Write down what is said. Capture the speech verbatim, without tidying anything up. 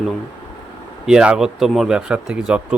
এর আগত তো মোর ব্যবসার থেকে যতটুক।